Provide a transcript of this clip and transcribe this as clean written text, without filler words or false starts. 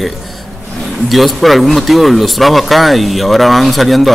Dios por algún motivo los trajo acá y ahora van saliendo.